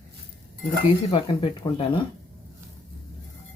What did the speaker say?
ఇంకా తీసి పక్కన పెట్టుకుంటాను.